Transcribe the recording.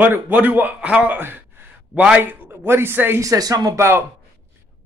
What'd he say? He said something about